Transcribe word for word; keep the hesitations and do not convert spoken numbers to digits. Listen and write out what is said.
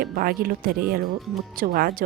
ಬಾಗಿಲು ತೆರೆಯಲು ಮುಚ್ಚುವ.